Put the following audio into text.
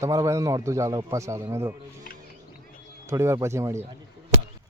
તમારા ભાઈનું નોરતું ચાલે, ઉપવાસ ચાલે મિત્રો. થોડી વાર પછી મળીએ.